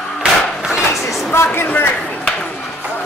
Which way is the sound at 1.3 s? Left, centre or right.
Left.